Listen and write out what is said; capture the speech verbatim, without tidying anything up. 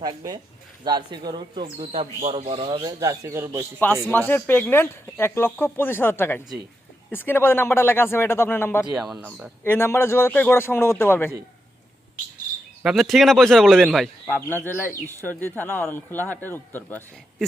থাকবে। জার্সি গরুর চোখ দুটা বড় বড় হবে, জার্সি গরুর বৈশিষ্ট্য এগুলা। পাঁচ মাসের প্রেগনেন্ট, এক লক্ষ পঁচিশ হাজার টাকায়। জি। স্ক্রিনে পাশে নাম্বারটা লেখা আছে ভাই, এটা তো আপনার নাম্বার? জি, আমার নাম্বার। এই নাম্বারে যোগাযোগ করে গোড়া সংগ্রহ করতে পারবে। জি। আপনার ঠিকানা পয়সা বলে দেন ভাই। পাবনা জেলায় ঈশ্বরদী থানা, অরণখোলা হাটের উত্তর পাশে।